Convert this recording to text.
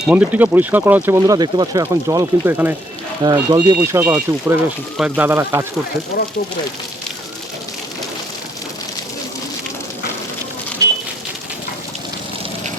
মন্দিরটিকে পরিষ্কার করা হচ্ছে বন্ধুরা, দেখতে পাচ্ছ এখন জল কিন্তু এখানে জল দিয়ে পরিষ্কার করা হচ্ছে। উপরে বেশ কয়েক দাদারা কাজ করছে।